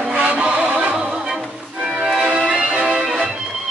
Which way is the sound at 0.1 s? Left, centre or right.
Right.